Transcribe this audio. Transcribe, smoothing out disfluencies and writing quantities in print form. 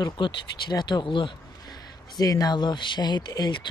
Turqut Fikrətoğlu Zeynalov, şəhid Eltun.